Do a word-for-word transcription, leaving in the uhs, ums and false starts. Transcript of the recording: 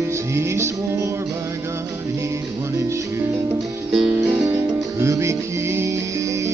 He swore by God he'd won his shoes. Kubiki.